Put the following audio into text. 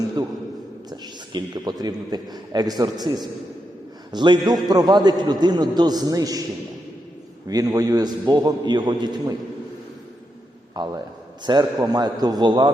Духом. Це ж скільки потрібно тих екзорцизмів. Злий дух провадить людину до знищення. Він воює з Богом і його дітьми. Але церква має ту владу.